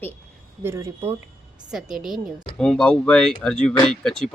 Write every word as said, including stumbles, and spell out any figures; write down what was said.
Bureau report, Satya day news. હું બાબુભાઈ હરજીભાઈ કચ્છી.